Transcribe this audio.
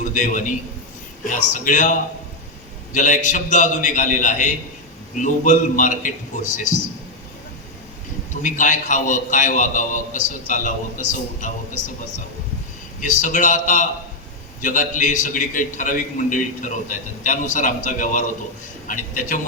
दुर्दैवानी ह्या सगळ्या, ज्याला एक शब्द अजून एक आलेला आहे, global market forces. तुम्ही काय खावं, काय वागावं, कसं चालावं, कसं उठावं, कसं बसावं, हे सगळं आता जगातले हे सगळी काही ठराविक मंडळी ठरवत आहेत आणि त्यानुसार आमचा व्यवहार होतो आणि त्याच्यामुळे.